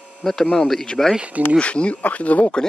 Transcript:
Met de maan er iets bij, die nu achter de wolken.